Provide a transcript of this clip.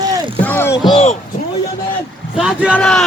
유호! 조현은 사죄하라!